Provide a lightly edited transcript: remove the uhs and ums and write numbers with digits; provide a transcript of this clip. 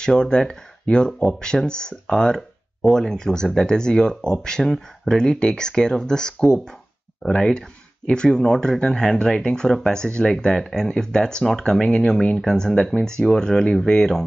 Sure that your options are all inclusive. That is, your option really takes care of the scope, right? If you've not written handwriting for a passage like that, and if that's not coming in your main concern, that means you are really way wrong.